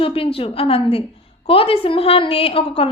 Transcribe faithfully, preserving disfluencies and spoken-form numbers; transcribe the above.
చూపించు అని అంది. కోతి సింహాన్ని ఒక.